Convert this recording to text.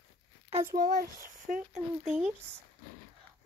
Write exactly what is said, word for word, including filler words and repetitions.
as well as fruit and leaves.